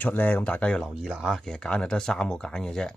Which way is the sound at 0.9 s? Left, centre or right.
Centre.